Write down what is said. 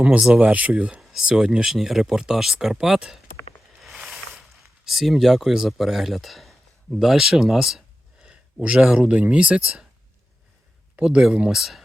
Тому завершую сьогоднішній репортаж з Карпат. Всім дякую за перегляд. Далі в нас уже грудень місяць. Подивимось.